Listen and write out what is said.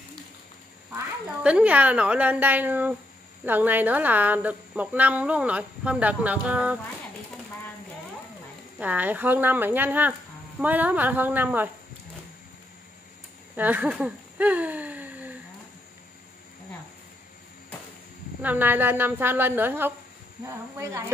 Tính ra là nội lên đây lần này nữa là được một năm đúng không nội? Hôm đợt nợ à, hơn năm rồi, nhanh ha. Mới đó mà hơn năm rồi. À. Năm nay lên, năm sau lên nữa hả Út? Không biết.